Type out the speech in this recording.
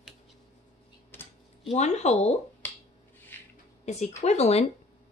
One whole is equivalent